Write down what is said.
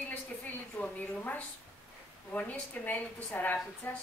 Φίλες και φίλοι του ομίλου μας, γονείς και μέλη της Αράπιτσας,